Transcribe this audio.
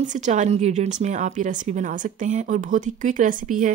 3 से 4 इंग्रेडिएंट्स में आप ये रेसिपी बना सकते हैं और बहुत ही क्विक रेसिपी है।